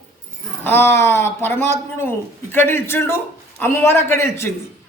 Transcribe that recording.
ఆ పరమాత్ముడు ఇక్కడ నిలిచిండు, అమ్మవారు అక్కడ నిలిచింది.